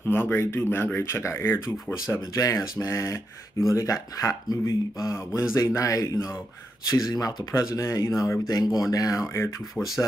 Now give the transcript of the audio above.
I'm great dude, man. I'm great. Check out Air 247 Jams, man. You know, they got hot movie Wednesday night, you know, Cheesy Mouth the President, you know, everything going down, Air 247.